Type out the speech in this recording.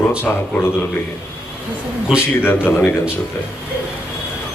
ಪ್ರೋತ್ಸಾಹ ಕೊಡೋದ್ರಲ್ಲಿ ಖುಷಿ ಇದೆ ಅಂತ ನನಗನ್ಸುತ್ತೆ.